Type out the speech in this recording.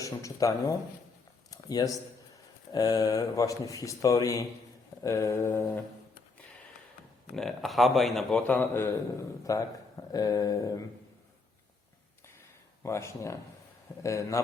Pierwszym czytaniu jest właśnie w historii Ahaba i Nabota, tak, właśnie.